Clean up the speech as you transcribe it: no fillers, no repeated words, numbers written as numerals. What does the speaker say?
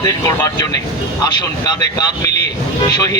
করবার জন্য আসুন কাঁধে কাঁধ মিলিয়ে শহীদ।